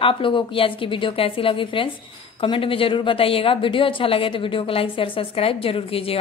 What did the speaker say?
आप लोगों की आज की वीडियो कैसी लगी फ्रेंड्स, कमेंट में ज़रूर बताइएगा। वीडियो अच्छा लगे तो वीडियो को like share subscribe जरूर कीजिएगा।